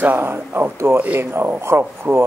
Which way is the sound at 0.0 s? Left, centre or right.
Right.